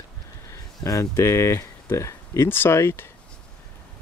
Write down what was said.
And the inside.